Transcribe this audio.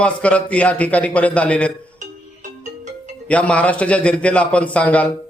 प्रवास करत या ठिकाणी पर्यंत आलेले आहेत. या महाराष्ट्राच्या जनतेला आपण सांगाल.